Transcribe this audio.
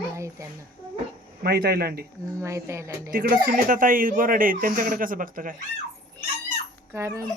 आहे त्यांना. माहीत आहे लांडे. माहीत आहे लांडे. तिकडं सुनीता ताई बोराडे, त्यांच्याकडे कसं बघता काय? कारण.